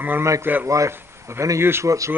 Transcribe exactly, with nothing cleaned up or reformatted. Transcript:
I'm gonna make that life of any use whatsoever.